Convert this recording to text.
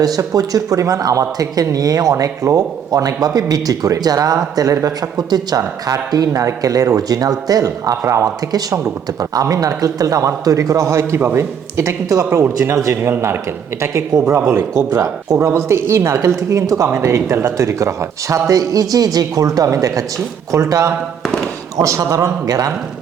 রয়েছে প্রচুর পরিমাণ, আমার থেকে নিয়ে অনেক লোক অনেকভাবে বিক্রি করে। যারা তেলের ব্যবসা করতে চান, খাঁটি নারকেলের অরিজিনাল তেল আপনারা আমার থেকে সংগ্রহ করতে পারেন। আমি নারকেল তেলটা আমার তৈরি করা হয় কিভাবে, এটা কিন্তু আপনার অরিজিনাল জেনুইন নারকেল, এটাকে কোবরা বলে। কোবরা কোবরা বলতে এই নারকেল থেকে কিন্তু আমার এই তেলটা তৈরি করা হয়। সাথে এই যে খোলটা আমি দেখাচ্ছি, খোলটা অসাধারণ গ্যারান।